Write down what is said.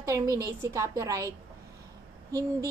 Terminate si copyright, hindi.